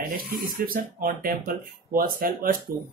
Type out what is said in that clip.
Dynasty inscription on temple walls help us to.